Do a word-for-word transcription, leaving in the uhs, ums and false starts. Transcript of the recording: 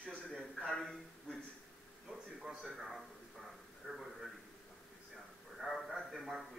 Show say dem carry weight. No team come set ground for this tournament. Everybody ready. You see am. But that, that Denmark.